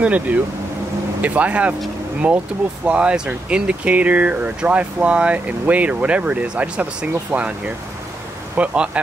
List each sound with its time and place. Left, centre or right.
0.0 s speech: centre